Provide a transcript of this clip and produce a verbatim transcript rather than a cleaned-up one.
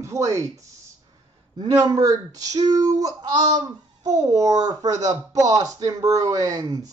Plates, number two of four for the Boston Bruins.